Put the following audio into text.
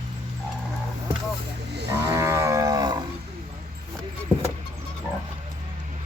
(no speech)